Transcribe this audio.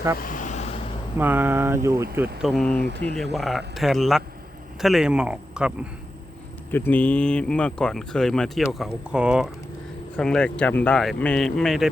ครับ มาอยู่จุดตรงที่เรียกว่าแทนลักทะเลหมอกครับ จุดนี้เมื่อก่อนเคยมาเที่ยวเขาค้อ ครั้งแรกจำได้ไม่ได้